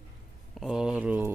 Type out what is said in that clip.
और।